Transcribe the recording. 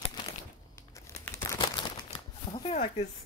I'm hoping I like this.